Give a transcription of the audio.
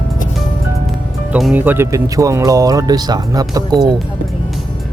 ตรงนี้ก็จะเป็นช่วงรอรถโดยสารนะครับตะโก จันทบุรี